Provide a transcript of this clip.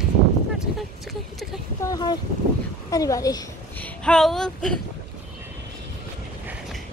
It's okay, it's okay, it's okay. Don't hurt anybody. How?